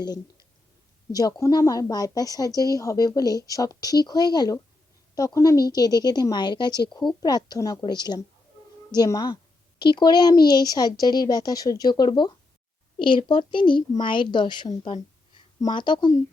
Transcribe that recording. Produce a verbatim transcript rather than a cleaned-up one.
যখন আমার bypass surgery হবে বলে সব ঠিক হয়ে গেল, তখন আমি কেঁদে কেঁদে মায়ের কাছে খুব প্রার্থনা করেছিলাম যে মা, কী করে আমি এই সার্জারির ব্যথা সহ্য করব। এরপর তিনি মায়ের দর্শন পান। মা তখন।